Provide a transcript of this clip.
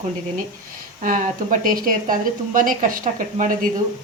ಕೊಂಡಿದ್ದೀನಿ. ತುಂಬ ಟೇಸ್ಟಿ ಇರುತ್ತೆ, ಆದರೆ ತುಂಬಾ ಕಷ್ಟ ಕಟ್ ಮಾಡೋದಿದು.